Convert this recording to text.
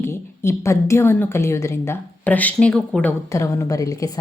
ಈ ಪದ್ಯವನ್ನು ಕಲಿಯುವುದರಿಂದ ಪ್ರಶ್ನೆಗೂ ಕೂಡ ಉತ್ತರವನ್ನು ಬರೀಲಿಕ್ಕೆ.